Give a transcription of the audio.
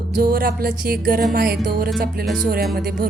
जोवर आपला चीक गरम आहे तोवरच आपल्याला सोऱ्यामध्ये भरून.